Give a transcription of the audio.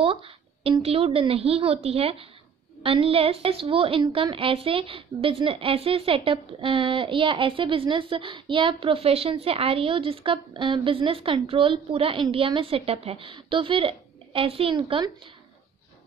वो इंक्लूड नहीं होती है अनलेस वो इनकम ऐसे बिजनेस, ऐसे सेटअप या ऐसे बिजनेस या प्रोफेशन से आ रही हो जिसका बिजनेस कंट्रोल पूरा इंडिया में सेटअप है, तो फिर ऐसी इनकम।